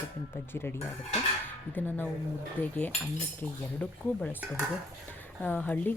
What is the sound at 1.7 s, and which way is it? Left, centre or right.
Speech, left.